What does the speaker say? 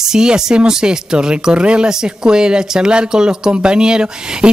Si hacemos esto, recorrer las escuelas, charlar con los compañeros.